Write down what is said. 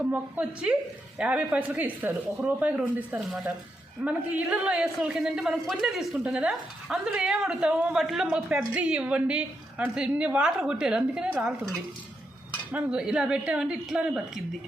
మొక్క వచ్చి 50 పైసలకే ఇస్తారు, 1 రూపాయికి 2 ఇస్తారు అనమాట. మనకి ఇళ్ళల్లో వేసుకోవాలకి ఏంటంటే మనం కొన్ని తీసుకుంటాం కదా, అందులో ఏమడుగుతాము, వాటిలో మాకు పెద్ద ఇవ్వండి అంటే ఇన్ని వాటర్ కొట్టారు, అందుకనే రాలుతుంది. మనకు ఇలా పెట్టామంటే ఇట్లానే బతికిద్ది.